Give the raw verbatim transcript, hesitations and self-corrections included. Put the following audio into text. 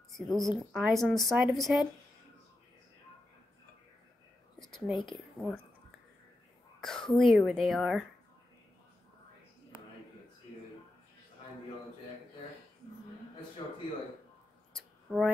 See those little eyes on the side of his head? Just to make it more clear where they are. You can't see it behind the yellow jacket there. Mm-hmm. That's Joe Teeling. It's right.